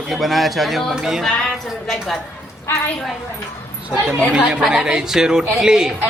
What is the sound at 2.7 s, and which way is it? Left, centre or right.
Speech, left.